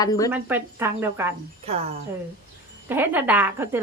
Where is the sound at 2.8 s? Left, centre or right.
Centre.